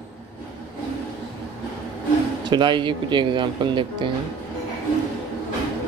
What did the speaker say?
चलिए कुछ एग्जांपल देखते हैं।